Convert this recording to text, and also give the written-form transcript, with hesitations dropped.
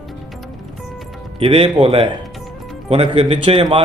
இதே போல உனக்கு நிச்சயமான.